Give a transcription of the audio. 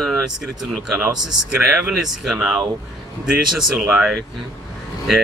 Não é inscrito no canal, se inscreve nesse canal, deixa seu like.